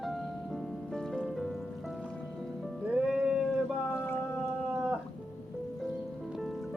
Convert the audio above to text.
대박!